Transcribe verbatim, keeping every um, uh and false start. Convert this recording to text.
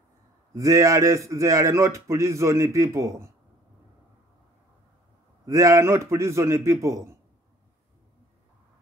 They are, they are not prison people. They are not prison people.